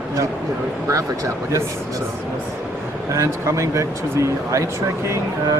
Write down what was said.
graphics application. Yes. And coming back to the eye tracking,